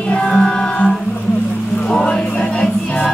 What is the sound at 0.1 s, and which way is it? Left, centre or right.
Music, centre.